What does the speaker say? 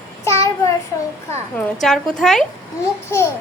চার বড় সংখ্যা। চার কোথায়? মুখে।